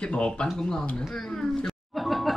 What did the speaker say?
Cái bột bánh cũng ngon nữa. Ừ.